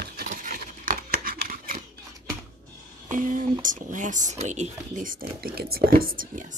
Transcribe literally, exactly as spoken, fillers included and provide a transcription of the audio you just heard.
And lastly, at least I think it's last, yes.